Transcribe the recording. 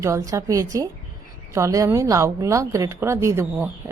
জল চাপিয়েছি, জলে আমি লাউগুলা গ্রেট করা দিয়ে দেবো।